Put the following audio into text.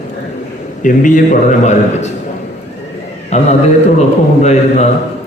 MBA പഠനം ആരംഭിച്ചു. അന്ന് അദ്ദേഹത്തോടൊപ്പം ഉണ്ടായിരുന്ന